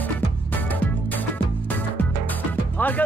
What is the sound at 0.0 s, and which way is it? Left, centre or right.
Music, left.